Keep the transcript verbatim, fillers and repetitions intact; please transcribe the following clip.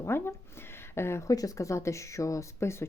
Хочу сказати, що списочок.